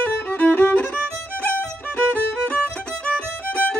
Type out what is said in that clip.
(no speech)